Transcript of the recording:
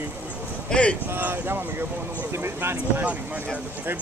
Hey. Llámame que yo pongo el número. Manny, Manny, Manny.